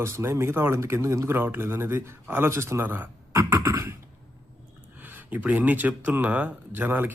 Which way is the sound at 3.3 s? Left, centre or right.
Right.